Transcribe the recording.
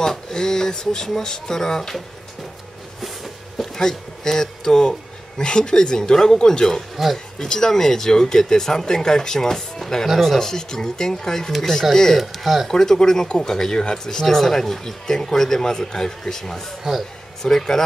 そうしましたら、はい、メインフェーズにドラゴ根性、1ダメージを受けて3点回復します。だから差し引き2点回復して、これとこれの効果が誘発して、さらに1点これでまず回復します。それから。